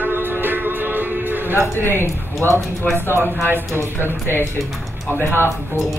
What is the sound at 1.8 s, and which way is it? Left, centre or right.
Speech, left.